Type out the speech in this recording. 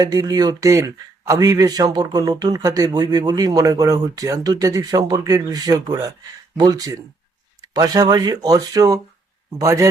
নয়াদিল্লি ও তেল আবিবের সম্পর্ক নতুন খাতে বইবে বলেই মনে করা হচ্ছে আন্তর্জাতিক সম্পর্কের বিশেষজ্ঞরা বলছেন। পাশাপাশি অস্ত্র বাজার।